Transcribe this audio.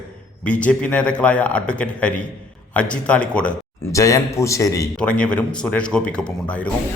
BJP നേതാക്കളായ advocate Hari, Aji താലിക്കോട്, Jayan പൂശ്ശേരി തുടങ്ങിയവരും സുരേഷ് ഗോപിക്കൊപ്പമുണ്ടായിരുന്നു.